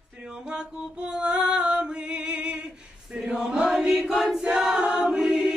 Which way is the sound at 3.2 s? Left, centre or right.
Centre.